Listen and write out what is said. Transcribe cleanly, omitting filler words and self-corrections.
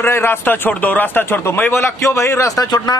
रहे रास्ता छोड़ दो, रास्ता छोड़ दो। मैं बोला क्यों भाई रास्ता छोड़ना?